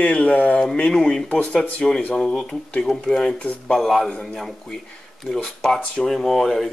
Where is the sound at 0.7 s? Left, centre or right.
Centre.